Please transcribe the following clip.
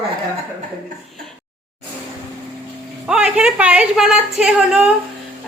ও এখানে পায়েস বানাচ্ছে হলো।